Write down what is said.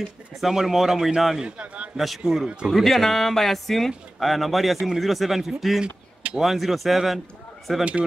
Samuel Mwaura Muinami. Nashukuru. Rudia namba ya simu. Haya, nambari ya simu ni 0715 107 72.